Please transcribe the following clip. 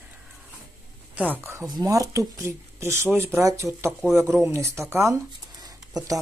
Так, в Марту пришлось брать вот такой огромный стакан, потому